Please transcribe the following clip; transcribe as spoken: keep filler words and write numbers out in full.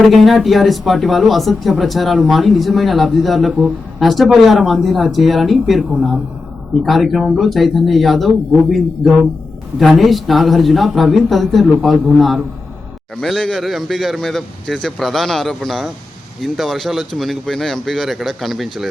ఇప్పటికైనా TRS party వాళ్ళు అసత్య ప్రచారాలు మాని నిజమైన లబ్ధిదారులకు నష్టపరిహారం అందేలా చేయాలని పేర్కొన్నారు. ఈ కార్యక్రమంలో చైతన్య యాదవ్, గోవింద్ గౌడ్, గణేష్, నాగార్జున, ప్రవీణ్ తదితరులు పాల్గొన్నారు. ఎమ్మెల్యే గారు ఎంపీ గారి మీద చేసే ప్రధాన ఆరోపణ, ఇంత వర్షాలు వచ్చి మునిగిపోయినా ఎంపీ గారు ఎక్కడా కనిపించలేదు.